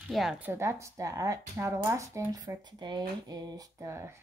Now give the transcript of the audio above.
Yeah, so that's that. Now the last thing for today is the